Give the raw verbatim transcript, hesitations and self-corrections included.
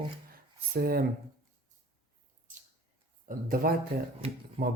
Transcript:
Це давайте, мабуть,